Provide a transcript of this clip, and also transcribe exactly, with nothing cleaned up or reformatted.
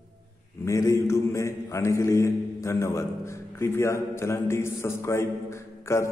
मेरे यूट्यूब में आने के लिए धन्यवाद। कृपया चैनल सब्सक्राइब कर।